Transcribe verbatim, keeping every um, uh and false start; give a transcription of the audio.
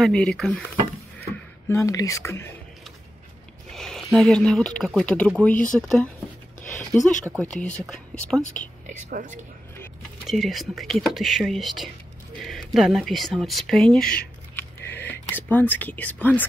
American. На английском. Наверное, вот тут какой-то другой язык, да? Не знаешь, какой это язык? Испанский? Испанский. Интересно, какие тут еще есть? Да, написано вот Spanish. Испанский, испанский.